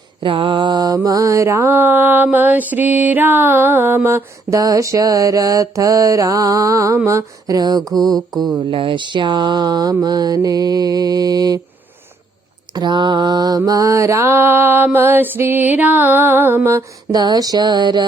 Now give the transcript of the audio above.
Rama Rama Shriram Dasharatha Rama Raghukula ಶ್ಯಾಮನೇ. Rama Rama Shriram Dasharatha.